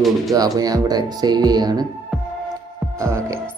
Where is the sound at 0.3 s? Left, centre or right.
Centre.